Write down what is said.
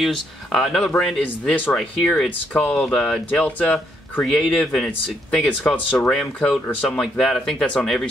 Another brand is this right here. It's called Delta Creative, and I think it's called Ceramcoat or something like that. I think that's on every